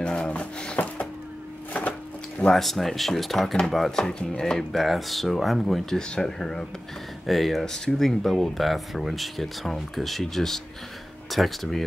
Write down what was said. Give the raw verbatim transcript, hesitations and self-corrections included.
Um, last night she was talking about taking a bath, so I'm going to set her up a, uh, soothing bubble bath for when she gets home, 'cause she just texted me.